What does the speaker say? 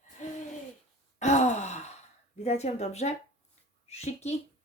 O, widać ją dobrze? Shiki.